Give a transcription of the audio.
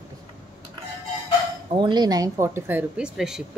Only 945 rupees plus shipping.